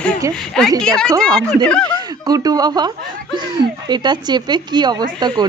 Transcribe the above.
দিকে। তো দেখো আমাদের কুটু বাবা এটা চেপে কি অবস্থা।